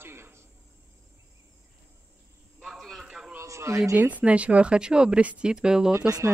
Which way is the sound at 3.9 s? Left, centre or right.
Right.